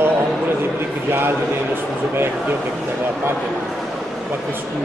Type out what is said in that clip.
Ho ancora dei brick gialli dello Sfuso vecchio che mi tengo da parte, ma qualche.